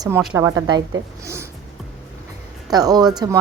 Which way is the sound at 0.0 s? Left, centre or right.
Centre.